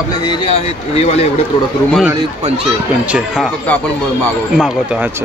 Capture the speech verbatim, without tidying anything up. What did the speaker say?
आपले हे जे आहेत, हे वाले एवढे प्रोडक्ट, रुमाल आणि पंचे, पंचे, हां. फक्त आपण ब- मागवतो. मागवतो, अच्छा.